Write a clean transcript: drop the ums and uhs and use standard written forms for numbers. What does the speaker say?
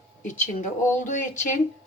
içinde olduğu için.